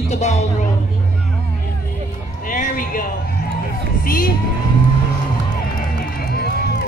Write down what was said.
The ball rolling. There we go. See?